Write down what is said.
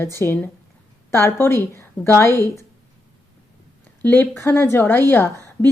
তারপরে গায়ে লেপখানা জড়াইয়া।